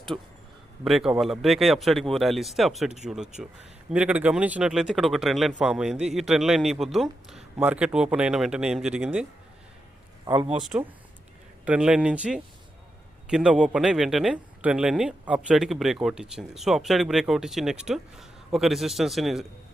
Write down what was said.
Break అవ్వాలి. Break అయ్యి up సైడ్కి ర్యాలీ ఇస్తే అప్ సైడ్కి చూడొచ్చు. మీరు ఇక్కడ గమనించినట్లయితే ఇక్కడ ఒక trend line form అయింది. ఈ ట్రెండ్ లైన్ ఈ పొద్దు మార్కెట్ ఓపెన్ అయిన వెంటనే ఏం జరిగింది? Almost trend line నుంచి కింద ఓపెన్ అయ్యి వెంటనే ట్రెండ్ లైన్ని అప్ సైడ్కి బ్రేక్అవుట్ ఇచ్చింది. సో అప్ సైడ్కి బ్రేక్అవుట్ ఇచ్చి నెక్స్ట్ ఒక రెసిస్టెన్స్ని.